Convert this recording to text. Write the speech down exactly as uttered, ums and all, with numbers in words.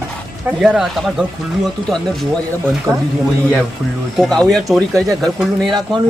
યાર, આ તમારું ઘર ખુલ્લું હતું તો અંદર જોવા જઈએ તો બંધ કરી દીધું. યાર, ખુલ્લું. કોક આવું યાર ચોરી કરી જાય, ઘર ખુલ્લું નહીં રાખવાનું.